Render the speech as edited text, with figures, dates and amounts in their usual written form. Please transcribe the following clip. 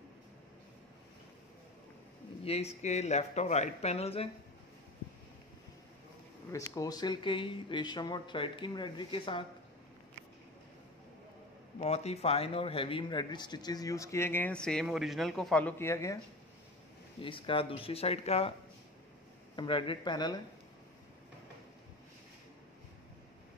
ये इसके लेफ्ट और राइट पैनल्स हैं, विस्कोस सिल्क के ही रेशम और थ्रेड की एम्ब्रॉयडरी के साथ। बहुत ही फाइन और heavy embroidery stitches use किए गए हैं, सेम ओरिजिनल को फॉलो किया गया। ये इसका दूसरी साइड का एम्ब्रॉयडरीड पैनल है।